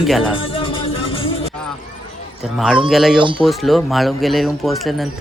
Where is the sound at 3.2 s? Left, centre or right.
Centre.